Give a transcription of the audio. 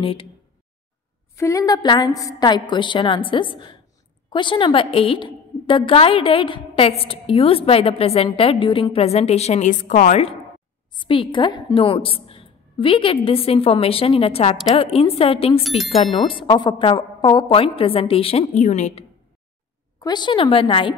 Unit. Fill in the blanks type question answers. Question number 8. The guided text used by the presenter during presentation is called speaker notes. We get this information in a chapter Inserting Speaker Notes of a PowerPoint presentation unit. Question number 9.